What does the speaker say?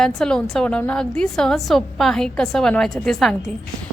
लोणचं बनवणं अगदी सहज सोपं आहे. कसं बनवायचं ते सांगते.